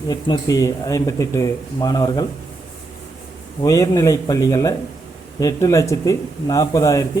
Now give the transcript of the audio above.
858 மாணவர்கள். உயர்நிலைப் பள்ளிகளில் 8,40,000.